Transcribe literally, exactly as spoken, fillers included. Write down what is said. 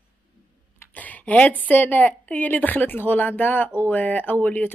هاد السنة هي اللي دخلت لهولندا وأول.